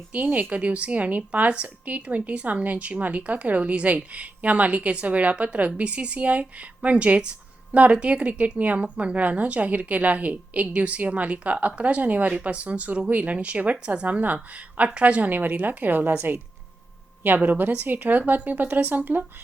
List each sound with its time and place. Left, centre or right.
0.1 s a woman's voice: right
17.2 s a woman's voice: right